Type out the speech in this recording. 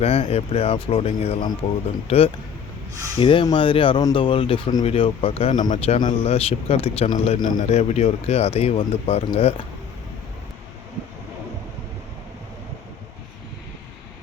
எப்படி ஆஃப்லோடிங் இதெல்லாம் போகுதுன்ட்டு. இதே மாதிரி around the world different video பார்க்க நம்ம சேனலில், ஷிப் கார்த்திக் சேனலில் இன்னும் நிறைய வீடியோ இருக்குது, அதையும் வந்து பாருங்கள்.